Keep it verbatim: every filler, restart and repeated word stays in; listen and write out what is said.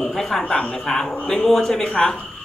งให้คางต่ำนะคะ ไม่โง่ใช่ไหมคะ